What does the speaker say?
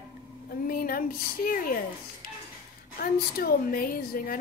I mean, I'm serious. I'm still amazing. I